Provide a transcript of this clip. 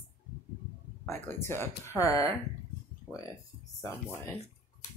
Likely to occur with someone.